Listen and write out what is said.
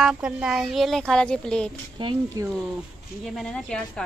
काम करना है। ये ले खाला जी plate. Thank you. ये मैंने ना प्याज काट।